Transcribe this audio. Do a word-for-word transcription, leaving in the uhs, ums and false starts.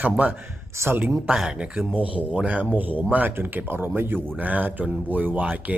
คำว่าสลิงแตกเนี่ยคือโมโหนะฮะโมโหมากจนเก็บอารมณ์ไม่อยู่นะฮะจนโวยวายเก